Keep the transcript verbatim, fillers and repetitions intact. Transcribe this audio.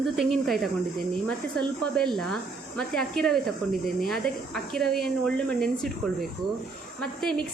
ಒಂದು ತೆಂಗಿನಕಾಯಿ ತಗೊಂಡಿದ್ದೇನೆ, ಮತ್ತು ಸ್ವಲ್ಪ ಬೆಲ್ಲ, ಮತ್ತು ಅಕ್ಕಿ ರವೆ ತಗೊಂಡಿದ್ದೇನೆ. ಅದಕ್ಕೆ ಅಕ್ಕಿ ರವೆಯನ್ನು ಒಳ್ಳೆ ಮಾಡಿ ನೆನೆಸಿಟ್ಕೊಳ್ಬೇಕು. ಮತ್ತು ಮಿಕ್ಸ್.